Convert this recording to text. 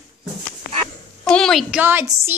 Oh my god, see.